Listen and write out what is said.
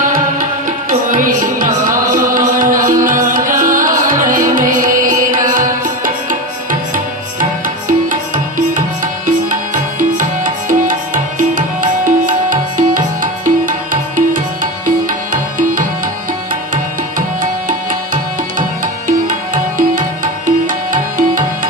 कोई नाम न जाने मेरा।